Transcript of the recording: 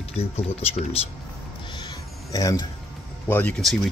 To do, pull out the screws. And well, you can see we